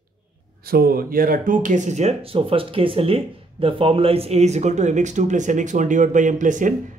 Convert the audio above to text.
So here are two cases here. So first ಕೇಸಲ್ಲಿ the formula is A is equal to mx2 plus nx1 divide by m plus n.